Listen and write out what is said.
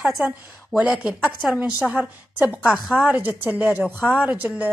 ولكن أكثر من شهر تبقى خارج الثلاجة وخارج.